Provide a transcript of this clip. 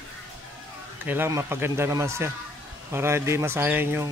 Kailangan mapaganda naman siya para di masayang yung